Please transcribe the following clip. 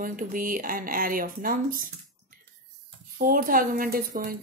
Going to be an array of nums. Fourth argument is going